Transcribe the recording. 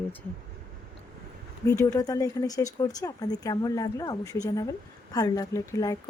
রয়েছে। ভিডিওটা তাহলে এখানে শেষ করছি। আপনাদের কেমন লাগলো অবশ্যই জানাবেন। ভালো লাগলে একটি লাইক।